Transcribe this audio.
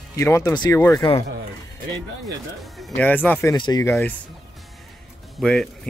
You don't want them to see your work, huh? It ain't done yet, done. Yeah, it's not finished yet, you guys. But